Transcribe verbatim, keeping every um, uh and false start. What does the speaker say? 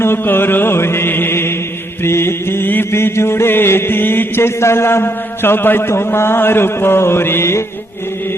করো হে। পৃথিবী জুড়ে দিচ্ছে সালাম সবাই তোমার পরে।